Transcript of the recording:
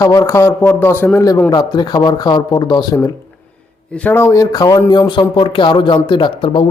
খাবার খাওয়ার পর 10 ml এবং রাত্রে খাবার খাওয়ার পর 10 ml। এছাড়াও এর খাওয়ার নিয়ম সম্পর্কে আরও জানতে ডাক্তারবাবুর।